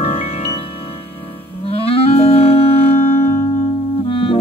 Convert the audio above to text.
(no speech)